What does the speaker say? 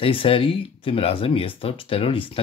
Tej serii tym razem jest to czterolistna.